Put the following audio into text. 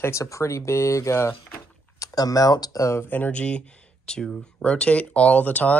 Takes a pretty big amount of energy to rotate all the time.